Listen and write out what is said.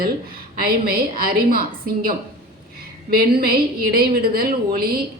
ஐமை அரிமா சிங்கம். வெண்மை இடைவிடுதல் ஒளி.